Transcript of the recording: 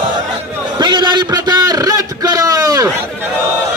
ठेकेदारी प्रथा रद्द करो।